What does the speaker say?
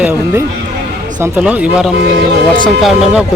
ఉంది సంతలో. ఈ వారం వర్షం కారణంగా.